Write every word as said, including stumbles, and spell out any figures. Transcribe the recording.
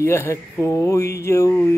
यह कोई।